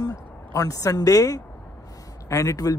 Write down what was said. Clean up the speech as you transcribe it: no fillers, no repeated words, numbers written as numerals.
On Sunday, and it will